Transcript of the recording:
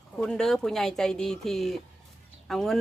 คุณเด้อผู้ใหญ่ใจดีที่ เอาเงิน